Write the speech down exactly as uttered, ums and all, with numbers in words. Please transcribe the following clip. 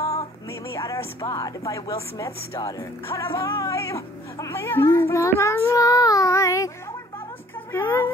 Meet Me at Our Spot by Will Smith's daughter. Kind of vibe. Me and my